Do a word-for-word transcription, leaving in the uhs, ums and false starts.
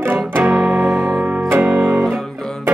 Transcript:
(no speech)